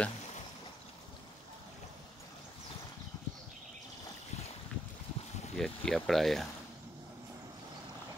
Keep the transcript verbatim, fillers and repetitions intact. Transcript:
E aqui a praia.